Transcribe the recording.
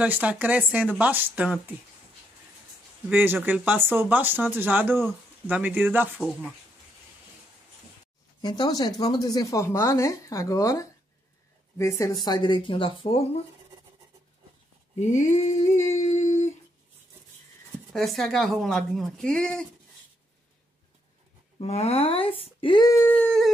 Já está crescendo bastante. Vejam que ele passou bastante já da medida da forma. Então, gente, vamos desenformar, né? Agora. Ver se ele sai direitinho da forma. E parece que agarrou um ladinho aqui. Mas... Ih!